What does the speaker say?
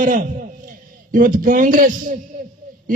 ಇವತ್ತು ಕಾಂಗ್ರೆಸ್.